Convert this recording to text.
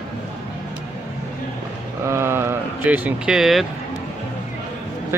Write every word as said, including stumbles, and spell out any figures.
Uh, Jason Kidd.